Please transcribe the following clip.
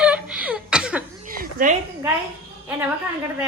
જોઈ ગાય, એને વખાણ કરતા.